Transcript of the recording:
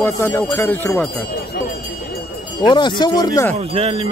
الوطن أو خارج الوطن. وراه صورناه.